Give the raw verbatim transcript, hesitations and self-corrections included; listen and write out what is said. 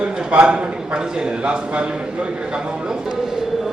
మీరు పార్లమెంట్కి పని చేయలేదు లాస్ట్ పార్లమెంట్లో ఇక్కడ ఖమ్మంలో.